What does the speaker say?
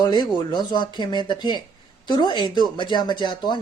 လေးကိုလွန်စွာခင်မင်သဖြင့်သူတို့အိမ်သို့မကြာမကြာသွား